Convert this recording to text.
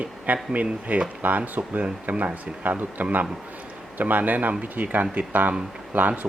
แอดมินเพจร้านสุขเรืองจำหน่ายสินค้าหลุดจำนำ จะมาแนะนำวิธีการติดตามร้านสุข